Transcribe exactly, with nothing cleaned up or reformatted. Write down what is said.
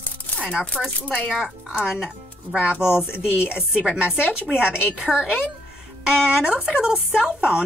And our first layer unravels the secret message. We have a curtain, and it looks like a little cell phone.